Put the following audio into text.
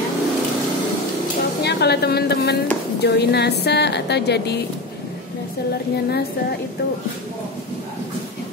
Pokoknya kalau temen-temen join NASA atau jadi resellernya NASA itu.